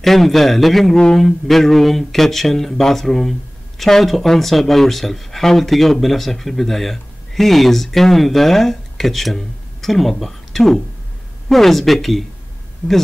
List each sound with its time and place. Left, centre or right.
0.0 s speech: centre
12.8 s speech: left